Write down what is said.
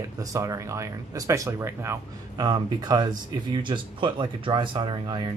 The soldering iron, especially right now, because if you just put like a dry soldering iron